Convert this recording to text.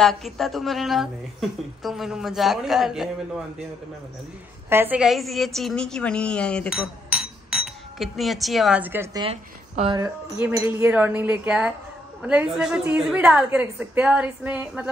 कितना तू मेरे नाल? तू मैनू मजाक कर। वैसे गाइस ये चीनी की बनी हुई है, ये देखो कितनी अच्छी आवाज करते हैं। और ये मेरे लिए रोनी लेके आया है, मतलब इसमें कोई चीज भी डाल के रख सकते हैं और इसमें मतलब।